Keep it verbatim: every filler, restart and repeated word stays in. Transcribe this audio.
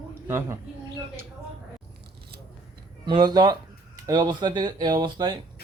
হ্যাঁ হ্যাঁ। মূলত এই অবস্থা থেকে এই অবস্থায়।